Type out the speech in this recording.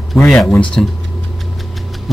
Where you at, Winston?